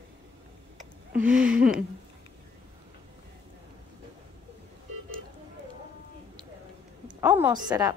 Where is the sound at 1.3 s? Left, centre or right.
Centre.